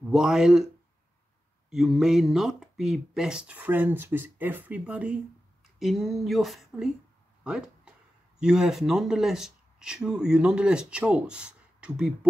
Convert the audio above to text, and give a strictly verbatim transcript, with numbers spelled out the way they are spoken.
While you may not be best friends with everybody in your family, right? You have nonetheless cho- you nonetheless chose to be.